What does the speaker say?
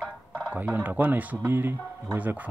Kwa hiyo nitakuwa naisubiri iweze.